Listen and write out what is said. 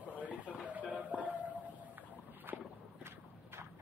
ראית?